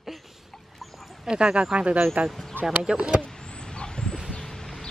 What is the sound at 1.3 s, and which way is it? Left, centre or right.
Speech, right.